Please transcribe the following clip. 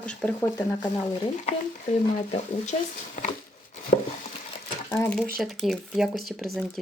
Також переходьте на канал Іринки, приймайте участь. Був ще такий в якості.